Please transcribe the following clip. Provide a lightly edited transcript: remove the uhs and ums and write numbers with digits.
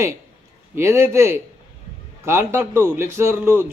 ఏదైతే కాంట్రాక్టు లెక్చరర్లు.